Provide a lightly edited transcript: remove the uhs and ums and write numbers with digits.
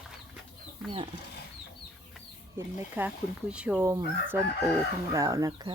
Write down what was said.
เนี่ย เห็นไหมคะคุณผู้ชม ส้มโอของเรานะคะ